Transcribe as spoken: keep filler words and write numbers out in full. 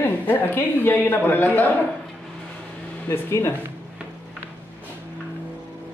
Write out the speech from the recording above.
Aquí ya hay una Poner la plantilla tabla. De esquina.